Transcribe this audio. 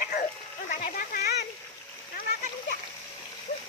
Oh, tak kayak makan. Mau makan enggak?